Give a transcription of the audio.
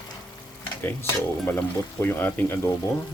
Okay, so malambot po yung ating adobo.